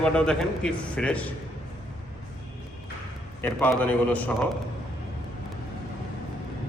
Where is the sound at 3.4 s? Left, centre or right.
Centre.